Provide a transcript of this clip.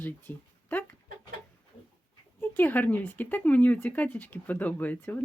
Житті. Так? Які гарнюські, так мені оці качечки подобаються.